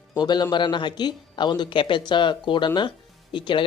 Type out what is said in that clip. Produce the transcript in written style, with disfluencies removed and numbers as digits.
Mobile ನಂಬರನ್ನು ಹಾಕಿ ಆ ಒಂದು ಕ್ಯಾಪ್ಚಾ ಕೋಡನ್ನು ಈ ಕೆಳಗಡೆ.